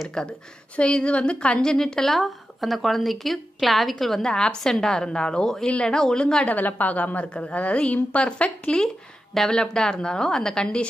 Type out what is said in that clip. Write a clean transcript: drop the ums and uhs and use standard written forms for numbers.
இருக்காது. ஸோ இது வந்து கன்ஜெனிட்டலாக அந்த குழந்தைக்கு கிளாவிக்கல் வந்து ஆப்சண்ட்டாக இருந்தாலோ இல்லைன்னா ஒழுங்காக டெவலப் ஆகாமல் இருக்கிறது, அதாவது இம்பர்ஃபெக்ட்லி டெவலப்டாக இருந்தாலும் அந்த கண்டிஷன்.